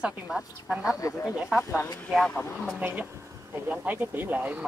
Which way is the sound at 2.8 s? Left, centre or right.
Right.